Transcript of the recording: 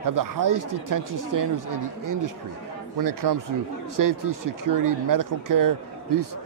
Have the highest detention standards in the industry when it comes to safety, security, medical care. These